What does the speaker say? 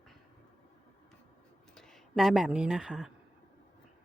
ได้แบบนี้นะคะ